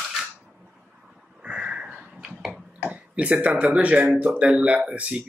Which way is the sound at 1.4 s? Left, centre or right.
Centre.